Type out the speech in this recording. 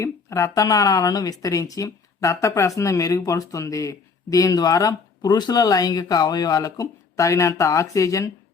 రక్తనాళాలను విస్తరించి రక్త ప్రసరణ మెరుగుపరుస్తుంది. దీని ద్వారా పురుషుల లైంగిక అవయవాలకు తగినంత ఆక్సిజన్.